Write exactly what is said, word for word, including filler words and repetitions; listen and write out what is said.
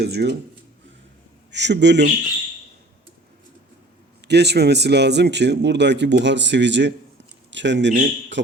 Yazıyor. Şu bölüm geçmemesi lazım ki buradaki buhar switch'i kendini.